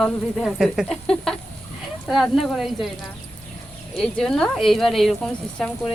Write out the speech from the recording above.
জল বেঁধে আছে, রান্না করাই যায় না। এই জন্য এইবার এইরকম সিস্টেম করে।